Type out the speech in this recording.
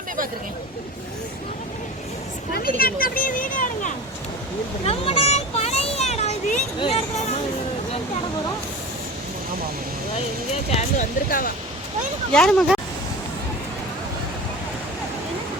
போய் பார்த்துருக்கேன். அப்படியே வீடியோ எடுங்க. ரொம்ப நாள் பழைய இடம் இது. இந்த இடத்துல நாங்க தேட போறோம். எங்கேயோ சேர்ந்து வந்திருக்காவா. யாரு மகா?